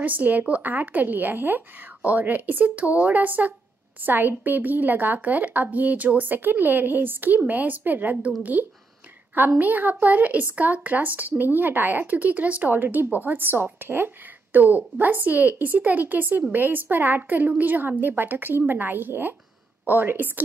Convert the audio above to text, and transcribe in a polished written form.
इस लेयर को ऐड कर लिया है और इसे थोड़ा सा साइड पे भी लगाकर अब ये जो सेकंड लेयर है इसकी मैं इस पर रख दूंगी। हमने यहाँ पर इसका क्रस्ट नहीं हटाया क्योंकि क्रस्ट ऑलरेडी बहुत सॉफ्ट है। तो बस ये इसी तरीके से मैं इस पर ऐड कर लूँगी जो हमने बटर क्रीम बनाई है। और इसकी।